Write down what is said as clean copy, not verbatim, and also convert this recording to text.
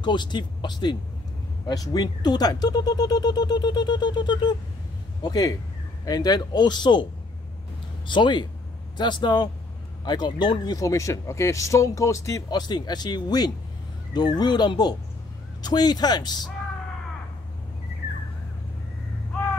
Cold Steve Austin has win 2 times. Okay, and then also, sorry, just now I got no information. Okay, Stone Cold Steve Austin actually win the Royal Rumble 3 times.